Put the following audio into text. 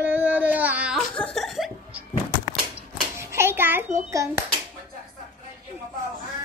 Hey guys, welcome.